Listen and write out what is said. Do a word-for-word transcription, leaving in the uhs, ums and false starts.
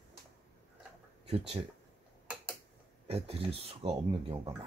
교체해 드릴 수가 없는 경우가 많아요.